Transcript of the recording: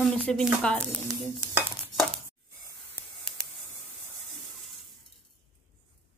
हम इसे भी निकाल लेंगे।